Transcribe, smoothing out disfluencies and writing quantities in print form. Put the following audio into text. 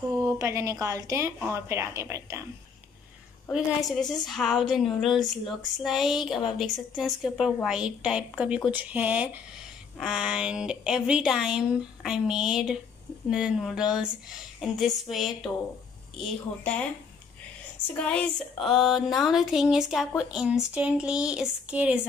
को पहले निकालते हैं और फिर आगे बढ़ते हैं। Okay guys, so this is how the noodles looks like. अब आप देख सकते हैं इसके ऊपर वाइट टाइप का भी कुछ है। And every time I made the noodles in this way तो ये होता है। So guys, now the thing is कि आपको इंस्टेंटली इसके।